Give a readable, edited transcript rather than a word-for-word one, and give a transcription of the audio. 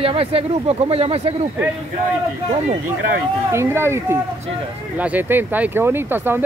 Llama ese grupo? ¿Cómo se llama ese grupo? Ingravity. ¿Cómo? Ingravity. Ingravity. Sí, la 70, ay, qué bonito. ¿Hasta dónde?